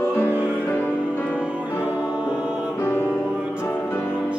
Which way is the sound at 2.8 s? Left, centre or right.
Left.